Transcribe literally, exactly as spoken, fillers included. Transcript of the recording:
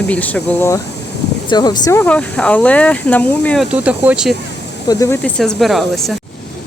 Більше було цього всього, але на мумію тут охочі подивитися збиралися.